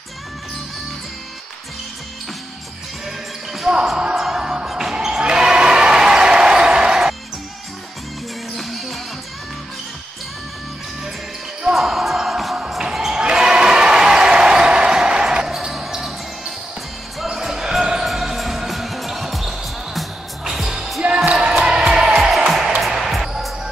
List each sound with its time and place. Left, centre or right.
3.6 s basketball bounce: centre
4.2 s music: centre
4.9 s basketball bounce: centre
8.5 s music: centre
11.7 s music: centre
12.9 s basketball bounce: centre
15.5 s basketball bounce: centre
21.3 s music: centre